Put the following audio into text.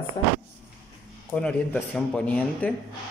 Con orientación poniente.